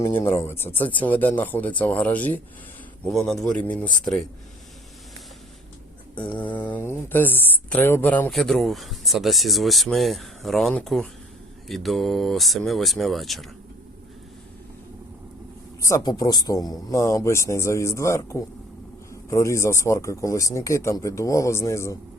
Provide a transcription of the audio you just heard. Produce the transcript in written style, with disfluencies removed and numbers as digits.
Мені подобається. Це цілий день знаходиться в гаражі, було на дворі мінус 3. Ну, десь три оберемки дров. Це десь із 8 ранку і до 7-8 вечора. Все по-простому. На обичний завіз дверку, прорізав сваркою колосники, там піддувало знизу.